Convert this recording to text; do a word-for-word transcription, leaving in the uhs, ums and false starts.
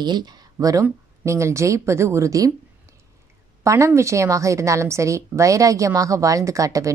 வரும். நீங்கள் ஜெயிப்பது உறுதி. பணம் விஷயமாக இருந்தாலும் சரி, வைராகியமாக வாழ்ந்து காட்ட வேண்டும்.